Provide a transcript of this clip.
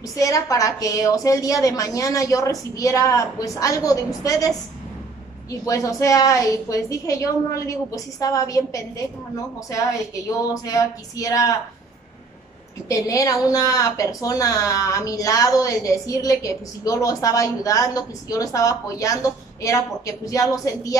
Pues era para que, o sea, el día de mañana yo recibiera pues algo de ustedes. Y pues, o sea, y pues dije yo, no le digo, pues sí estaba bien pendeja, ¿no? O sea, el que yo, o sea, quisiera tener a una persona a mi lado, el decirle que pues si yo lo estaba ayudando, que si yo lo estaba apoyando, era porque pues ya lo sentía.